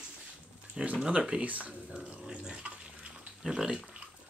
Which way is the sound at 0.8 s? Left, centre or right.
Centre.